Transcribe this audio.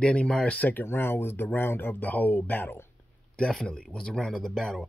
Danny Myers' second round was the round of the whole battle. Definitely was the round of the battle.